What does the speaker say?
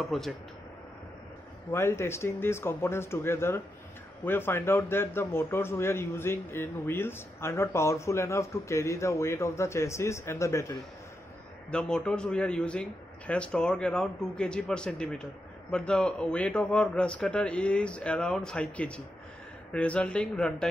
Project. While testing these components together, we find out that the motors we are using in wheels are not powerful enough to carry the weight of the chassis and the battery. The motors we are using has torque around 2 kg per centimeter, but the weight of our grasscutter is around 5 kg, resulting runtime.